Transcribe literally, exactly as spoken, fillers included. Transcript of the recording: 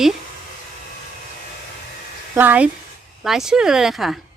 หลายหลายชื่อเลยค่ะ